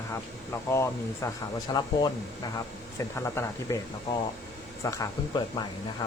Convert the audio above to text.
นะครับ แล้วก็มีสาขาวัชรพลนะครับเซ็นทรัลรัตนาธิเบศร์แล้วก็สาขาเพิ่งเปิดใหม่นะครับ